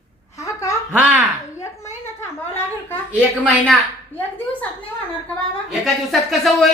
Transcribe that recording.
हा का? हा. एक महिना थांबावं लागेल का? एक महिना. एक दिवसात नाही होणार का बाबा? एका दिवसात कसं होईल?